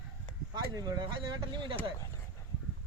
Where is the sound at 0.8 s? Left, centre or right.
Right.